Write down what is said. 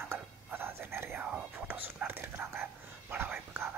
அதாவது நிறையா photo shoot நடத்தியிருக்கிறாங்க பட வாய்ப்புக்காக.